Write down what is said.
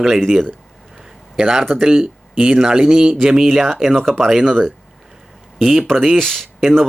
എഴുതിയത്. യഥാർത്ഥത്തിൽ ഈ നളിനി ജമീല എന്നൊക്കെ പറയുന്നത് ഈ പ്രതീഷ് എന്ന്